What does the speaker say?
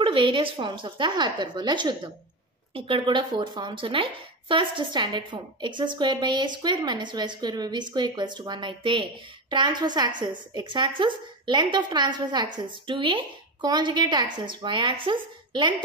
ఇప్పుడు various forms of the hyperbola చూద్దాం. ఇక్కడ కూడా 4 forms ఉన్నాయి. First standard form x square by a square minus y square by b square equals to 1 అయితే transverse axis x axis, length of transverse axis 2a, conjugate axis y axis, length.